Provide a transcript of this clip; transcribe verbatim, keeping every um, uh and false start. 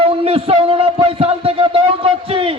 উনিশশো উননব্বই সাল থেকে দল করছি।